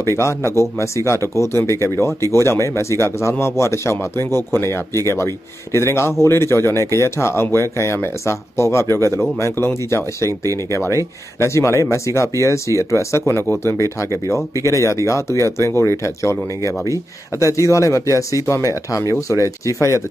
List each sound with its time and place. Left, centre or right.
0.0 s speech: left
14.3 s speech: left